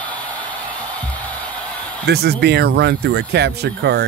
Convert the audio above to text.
This is being run through a capture card.